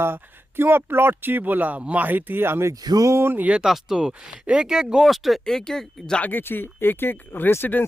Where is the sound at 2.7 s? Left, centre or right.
Right.